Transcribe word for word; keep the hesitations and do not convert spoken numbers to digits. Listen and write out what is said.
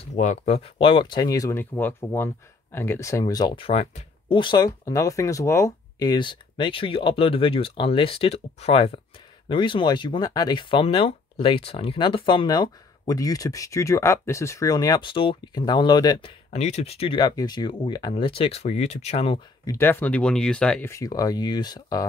Work, but why work ten years when you can work for one and get the same result, right? Also, another thing as well is make sure you upload the videos unlisted or private. And the reason why is you want to add a thumbnail later, and you can add the thumbnail with the YouTube Studio app. This is free on the App Store. You can download it, and the YouTube Studio app gives you all your analytics for your YouTube channel. You definitely want to use that if you uh, use uh,